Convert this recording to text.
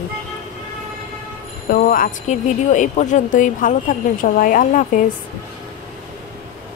তো আজকের ভিডিও এই পর্যন্তই। ভালো থাকবেন সবাই, আল্লাহ হাফেজ।